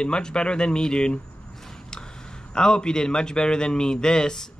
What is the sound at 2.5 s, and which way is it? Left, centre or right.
A man's voice, centre.